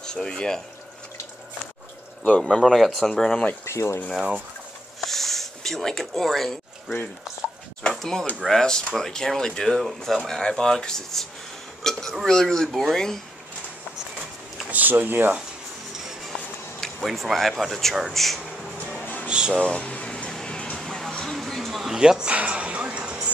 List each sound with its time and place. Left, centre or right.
0.0 s speech: centre
2.4 s speech: centre
3.6 s speech: left
5.0 s a sound: centre
7.9 s speech: centre
14.7 s speech: right
15.9 s music: centre
17.0 s speech: centre
18.9 s music: left
19.2 s music: centre
19.5 s music: centre
20.8 s music: centre
21.1 s a sound: centre